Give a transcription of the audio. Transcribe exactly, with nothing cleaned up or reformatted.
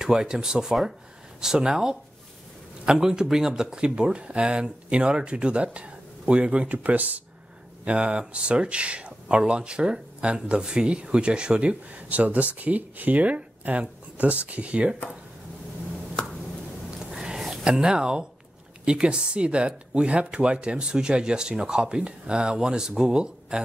Two items so far. So now I'm going to bring up the clipboard, and in order to do that, we are going to press uh, search or launcher and the V, which I showed you. So this key here and this key here. And now you can see that we have two items which I just you know copied. Uh, one is Google and